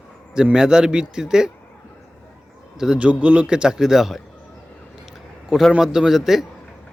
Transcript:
যে মেধার ভিত্তিতে যাতে যোগ্য লোককে চাকরি দেওয়া হয়, কোটার মাধ্যমে যাতে।